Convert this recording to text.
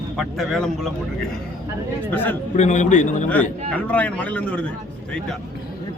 பட்டை வேலம் போல போட்டிருக்கு. ஸ்பெஷல். இப்படி இன்னும் கொஞ்சம், இன்னும் கொஞ்சம். கல்வராயன் மலையிலேருந்து வருது ஸ்ட்ரைட்டா.